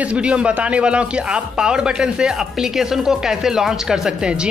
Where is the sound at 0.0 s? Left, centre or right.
Centre.